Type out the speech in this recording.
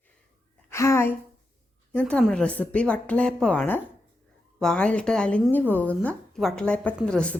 Hi, ഇന്നത്തെ നമ്മുടെ recipe വട്ടളയപ്പമാണ്. വായിലിട്ട് അലിഞ്ഞു പോകുന്ന ഈ വട്ടളയപ്പത്തിന്റെ റെസിപ്പി.